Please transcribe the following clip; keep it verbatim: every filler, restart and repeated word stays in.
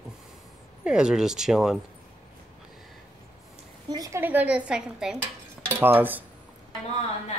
You guys are just chilling. I'm just gonna go to the second thing. Pause. I'm on.